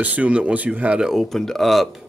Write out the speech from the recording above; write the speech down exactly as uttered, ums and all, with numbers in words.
Assume that once you've had it opened up,